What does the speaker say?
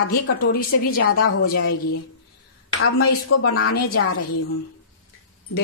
आधी कटोरी से भी ज़्यादा हो जाएगी। अब मैं इसको बनाने जा रही हूँ।